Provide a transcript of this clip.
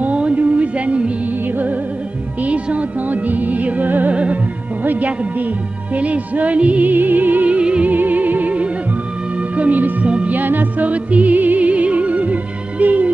On nous admire et j'entends dire, regardez qu'elle est jolie, comme ils sont bien assortis.